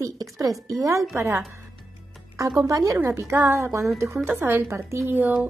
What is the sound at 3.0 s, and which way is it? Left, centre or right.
Speech, right.